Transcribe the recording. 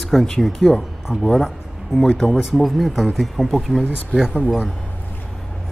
Esse cantinho aqui, ó, agora o moitão vai se movimentando. Tem que ficar um pouquinho mais esperto agora.